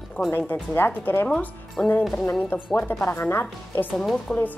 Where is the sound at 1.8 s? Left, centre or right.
Centre.